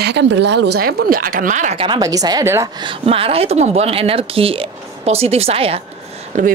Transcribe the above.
Akan berlalu, saya pun nggak akan marah karena bagi saya adalah marah itu membuang energi positif saya. Lebih